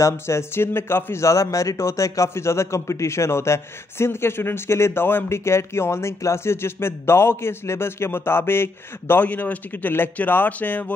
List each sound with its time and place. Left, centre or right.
0.0 s speech: left